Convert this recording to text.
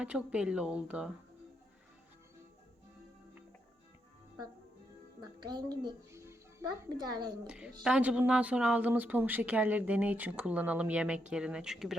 Çok belli oldu. Bak, bak rengi de. Bak bir daha rengi değişti. Bence bundan sonra aldığımız pamuk şekerleri deney için kullanalım yemek yerine. Çünkü biraz